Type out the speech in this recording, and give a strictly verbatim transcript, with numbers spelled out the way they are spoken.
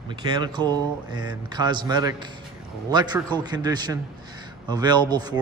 Mechanical and cosmetic electrical condition, available for.